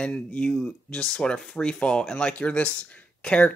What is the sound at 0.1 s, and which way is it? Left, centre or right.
Speech, left.